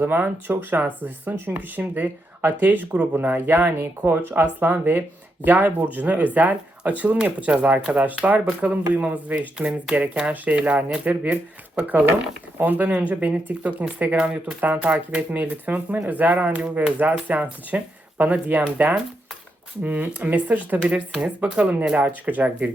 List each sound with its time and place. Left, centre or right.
0.0 s speech: right
9.6 s speech: centre
12.5 s speech: right